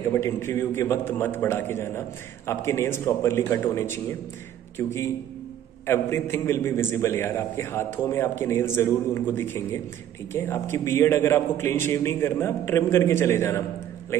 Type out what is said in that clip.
But interview के वक्त मत बढ़ा के जाना। आपके nails properly cut होने चाहिए, क्योंकि everything will be visible यार। आपके हाथों में आपके नेल्स ज़रूर उनको दिखेंगे, ठीक है। आपकी बीयर्ड अगर आपको क्लीन शेव नहीं करना, आप ट्रिम करके चले जाना।